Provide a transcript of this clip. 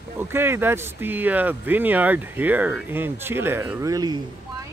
Okay, that's the vineyard here in Chile. Really.